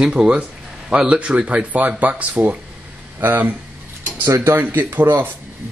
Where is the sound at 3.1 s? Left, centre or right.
Right.